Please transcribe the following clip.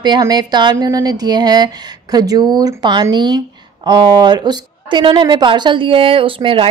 पे हमें इफ्तार में उन्होंने दिए हैं खजूर, पानी और उस इन्होंने हमें पार्सल दिया है, उसमें।